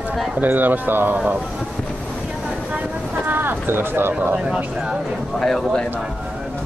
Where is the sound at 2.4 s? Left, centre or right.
Centre.